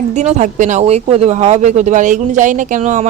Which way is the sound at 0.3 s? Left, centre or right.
Right.